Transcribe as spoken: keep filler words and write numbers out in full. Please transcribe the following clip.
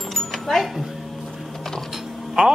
Right.